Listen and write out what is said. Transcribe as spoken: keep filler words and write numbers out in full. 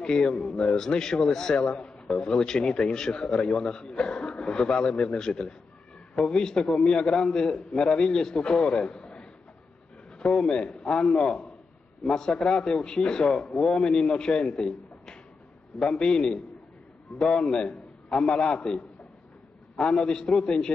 Які знищували села в Галичині та інших районах, вбивали мирних жителів. Ho visto con mia grande meraviglia e stupore come hanno massacrato e ucciso uomini innocenti, bambini, donne, ammalati. Hanno distrutto e incendiato.